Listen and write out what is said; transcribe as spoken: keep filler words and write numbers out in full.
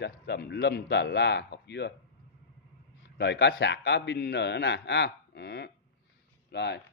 Tùm lum tà la hột dưa. Rồi có sạc có pin nữa nè ha. Ừ. Rồi.